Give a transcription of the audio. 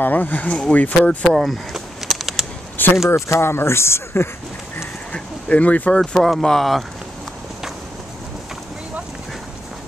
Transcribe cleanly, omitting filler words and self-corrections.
We've heard from Chamber of Commerce, and we've heard from.